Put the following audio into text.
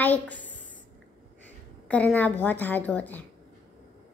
Spikes करना बहुत hard होता है।